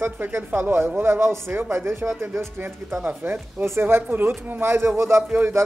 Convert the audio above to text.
Foi que ele falou, ó, eu vou levar o seu, mas deixa eu atender os clientes que estão na frente. Você vai por último, mas eu vou dar prioridade.